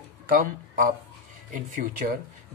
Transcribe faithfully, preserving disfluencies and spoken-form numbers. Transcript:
come up in future.